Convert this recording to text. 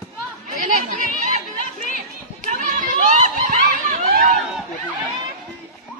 Ini.